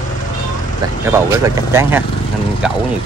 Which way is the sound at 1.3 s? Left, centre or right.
Centre.